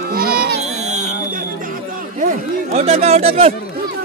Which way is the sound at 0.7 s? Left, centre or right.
Right.